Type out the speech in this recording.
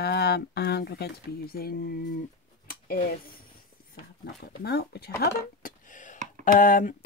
And we're going to be using, if I have not got them out, which I haven't,